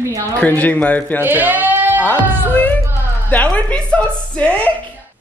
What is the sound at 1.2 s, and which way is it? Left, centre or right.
Speech, right.